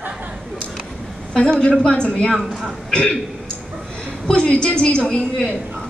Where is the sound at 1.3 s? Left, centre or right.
Left.